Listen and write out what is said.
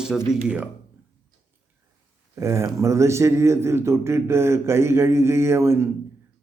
ശ്രദ്ധിക്കുക. മൃതശരീരത്തിൽ തൊട്ടിട്ട് കൈ കഴുകിയവൻ.